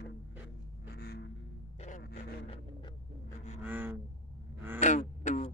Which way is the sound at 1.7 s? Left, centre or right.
Left.